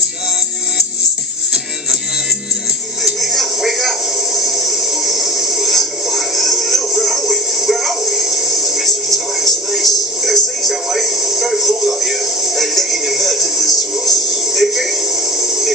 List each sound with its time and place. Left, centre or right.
3.0 s music: centre
4.4 s a sound: centre
5.7 s music: centre